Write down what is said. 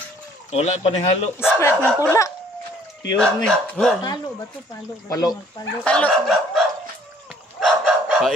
Wala pa ni halo. Sprite nga pula. Pure ni. Palo ba to? Palo ba to? Palo. Palo. Palo.